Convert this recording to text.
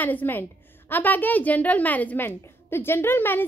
Management. अब आ गया general management. तो जनरल मैनेजमेंट।